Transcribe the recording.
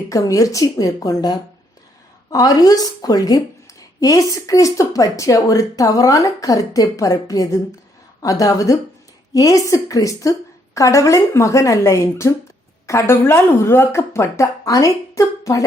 முயற்சி மேற்கொண்டார். ஆரியூஸ் கொள்கை இயேசு கிறிஸ்து பற்றிய ஒரு தவறான கருத்தை பரப்பியது. அதாவது இயேசு கிறிஸ்து கடவுளின் மகன் அல்ல என்றும் கடவுளால் உருவாக்கப்பட்ட அனைத்து